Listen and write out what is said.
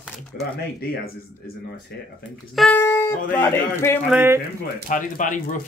But that Nate Diaz is a nice hit, I think, isn't it? Oh, there you go. Pimblett. Paddy Pimblett. Paddy the Baddy rookie.